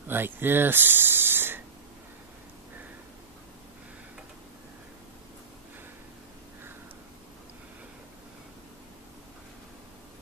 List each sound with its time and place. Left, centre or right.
0.1 s speech: right